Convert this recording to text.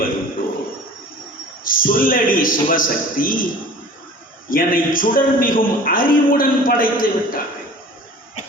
சொல்லடி சிவசக்தி, என்னை சுடர்மிகும் அறிவுடன் படைத்து விட்டாய்.